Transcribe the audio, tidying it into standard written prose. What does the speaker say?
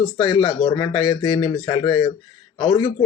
ಇಲ್ಲ, ಗೌರ್ಮೆಂಟ್ ಆಗೈತಿ, ನಿಮ್ಮ ಸ್ಯಾಲ್ರಿ ಆಗೈತಿ, ಅವ್ರಿಗೂ ಕೂಡ.